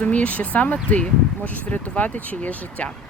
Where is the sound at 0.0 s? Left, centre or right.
Left.